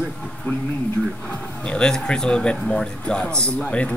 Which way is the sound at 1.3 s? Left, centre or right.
Centre.